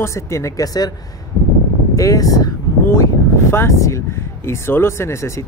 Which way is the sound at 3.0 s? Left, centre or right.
Left.